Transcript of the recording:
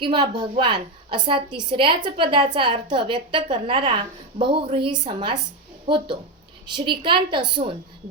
किंवा भगवान असा तिसऱ्याच पदाचा अर्थ व्यक्त करणारा बहुव्रीही समास होतो. श्रीकांत असून.